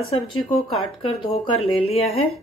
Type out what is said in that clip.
सब्जी को काट कर धोकर ले लिया है।